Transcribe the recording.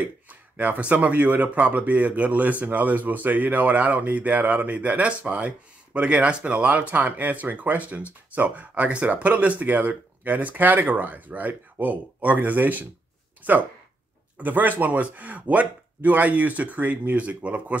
Now, for some of you, it'll probably be a good list, and others will say, you know what, I don't need that, I don't need that. That's fine. But again, I spend a lot of time answering questions. So, like I said, I put a list together, and it's categorized, right? Whoa, organization. So, the first one was, what do I use to create music? Well, of course,